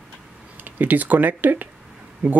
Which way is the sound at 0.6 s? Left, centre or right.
Right.